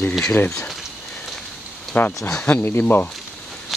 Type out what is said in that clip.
Geschleppt. Wahnsinn, nicht immer.